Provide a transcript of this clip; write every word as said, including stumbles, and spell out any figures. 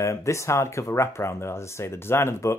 Um, this hardcover wraparound, though, as I say, the design of the book.